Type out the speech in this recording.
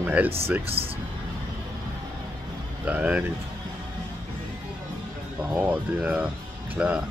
5:30. Dejligt. Og håret, det er klar.